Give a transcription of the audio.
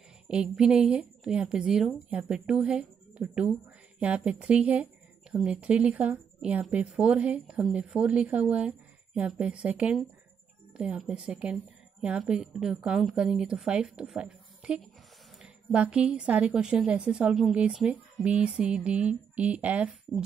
एक भी नहीं है तो यहाँ पे 0, यहाँ पे 2 है तो 2, यहाँ पे 3 है तो हमने 3 लिखा, यहाँ पे 4 है तो हमने 4 लिखा हुआ है, यहाँ पे सेकंड तो यहाँ पे सेकंड, यहाँ पे काउंट करेंगे तो 5 तो 5। ठीक, बाकी सारे क्वेश्चन ऐसे सॉल्व होंगे इसमें B C D E F।